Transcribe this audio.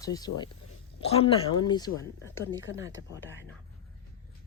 สวยๆ ความหนาวมันมีส่วนต้นนี้ก็น่าจะพอได้เนาะ